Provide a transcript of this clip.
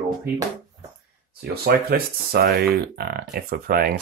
Your people, so your cyclists. So if we're playing